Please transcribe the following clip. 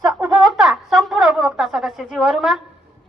उपभोक्ता, सम्पूर्ण उपभोक्ता सदस्यज्यूहरूमा।